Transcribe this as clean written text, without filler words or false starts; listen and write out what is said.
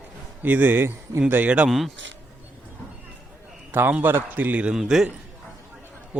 இந்த இடம் தாம்பரத்திலிருந்து.